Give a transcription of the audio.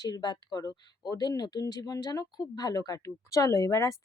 আশীর্বাদ করো, ওদের নতুন জীবন যেন খুব ভালো কাটুক। চলো এবার আস্তে।